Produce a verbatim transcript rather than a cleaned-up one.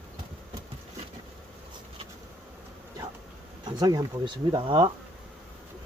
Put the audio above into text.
자, 단상에 한번 보겠습니다.